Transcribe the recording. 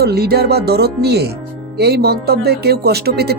Leader বা দরদ নিয়ে এই মন্তব্যে কেউ কষ্ট পেতে।